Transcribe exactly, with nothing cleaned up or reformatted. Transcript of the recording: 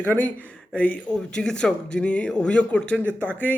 সেখানেই এই চিকিৎসক যিনি অভিযোগ করছেন যে তাকেই।